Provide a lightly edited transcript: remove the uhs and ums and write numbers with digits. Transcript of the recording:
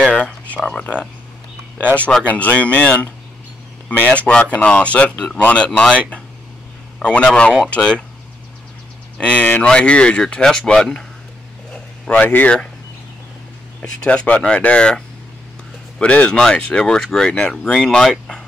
There, sorry about that. That's where I can zoom in. I mean, that's where I can set it to run at night or whenever I want to. And right here is your test button. Right here. That's your test button right there. But it is nice. It works great. And that green light.